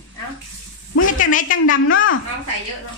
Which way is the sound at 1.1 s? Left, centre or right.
Left.